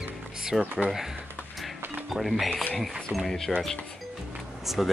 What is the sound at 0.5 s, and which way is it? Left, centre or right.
Speech, centre.